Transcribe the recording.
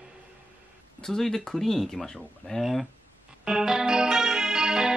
続いてクリーンいきましょうかね。